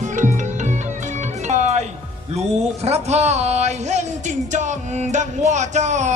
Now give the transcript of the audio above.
ลูกพระพายเห็นจริงจังดังว่าจ้า